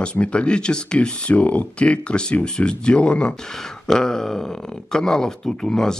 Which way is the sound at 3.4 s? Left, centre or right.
Centre.